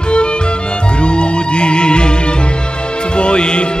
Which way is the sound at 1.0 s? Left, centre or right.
Left.